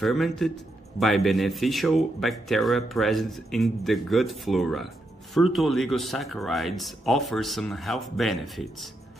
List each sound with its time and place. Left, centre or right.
0.0 s a man's voice: centre